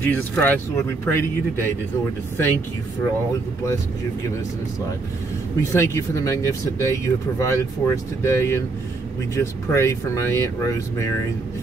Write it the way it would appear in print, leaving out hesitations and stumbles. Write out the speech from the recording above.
Jesus Christ, Lord, we pray to you today, Lord, to thank you for all of the blessings you've given us in this life. We thank you for the magnificent day you have provided for us today, and we just pray for my Aunt Rosemary.